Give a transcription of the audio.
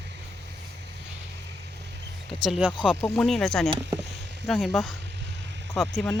ก็จะเหลือขอบพวกมื้อนี้แหละจ้ะเนี่ย พี่น้องเห็นบ่ ขอบที่มัน